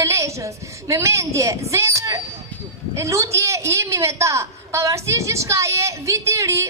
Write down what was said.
Lezhës. Me mendje, zemër e lutje jemi me ta. Pavarësisht gjithçkaje, Viti i Ri.